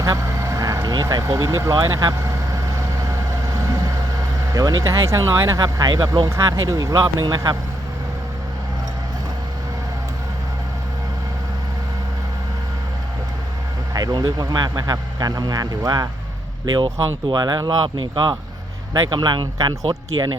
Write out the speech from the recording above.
ครับทีนี้ใส่โฟวินเรียบร้อยนะครับ เดี๋ยววันนี้จะให้ช่างน้อยนะครับไถแบบลงคาดให้ดูอีกรอบนึงนะครับ ไถลงลึกมากๆนะครับ การทำงานถือว่า เร็วคล่องตัวและรอบนี้ก็ได้กำลังการทดเกียร์เนี่ย